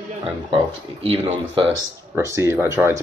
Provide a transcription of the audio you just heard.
And well, even on the first receive, I tried to